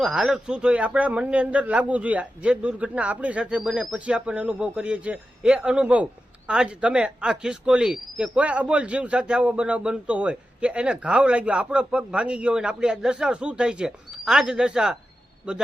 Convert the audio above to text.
હાલત શું થઈ આપણા મનની અંદર લાગવું જોઈએ. જે દુર્ઘટના આપણી સાથે બને પછી આપણને અનુભવ કરીએ છીએ, એ અનુભવ આજ તમે આ ખિસકોલી કે કોઈ અબોલ જીવ સાથે આવો બનાવ બનતો હોય કે એને ઘાવ લાગ્યો, આપણો પગ ભાંગી ગયો હોય ને આપણી આ દશા શું થાય છે, આ જ દશા બધા.